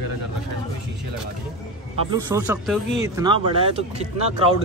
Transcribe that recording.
वगैरह कर रखा है, इसको शीशे लगा दिए। आप लोग सोच सकते हो कि इतना बड़ा है तो कितना क्राउड।